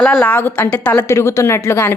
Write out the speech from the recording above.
లాగు అంటే తల తిరుగుతున్నట్లుగా.